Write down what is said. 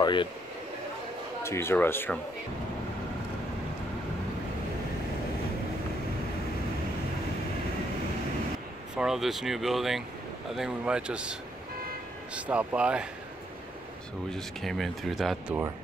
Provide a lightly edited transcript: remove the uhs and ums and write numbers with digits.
Target to use the restroom. In front of this new building, I think we might just stop by. So we just came in through that door.